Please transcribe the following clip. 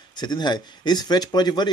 R$ 70. Esse frete pode variar.